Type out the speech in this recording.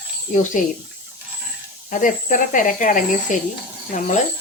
Use ചെയ്യും. അത് എത്ര തിരക്കാണെങ്കിലും ശരി, നമ്മൾ.